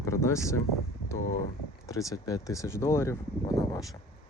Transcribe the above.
Передасться, то 35 тисяч доларів, вона ваша.